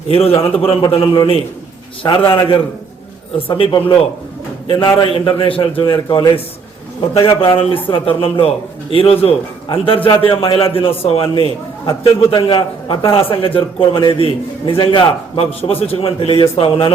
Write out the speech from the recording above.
ఈరోజు అనంతపురం పట్టణంలోని శారదానగర్ సమీపంలో NRI international junior college కొత్తగా ప్రారంభిస్తున్న తరుణంలో ఈరోజు అంతర్జాతీయ మహిళా దినోత్సవాన్ని అత్యద్భుతంగా అట్టహాసంగా జరుపుకోవడం అనేది నిజంగా మాకు శుభసూచకమని తెలియజేస్తా ఉన్నాను.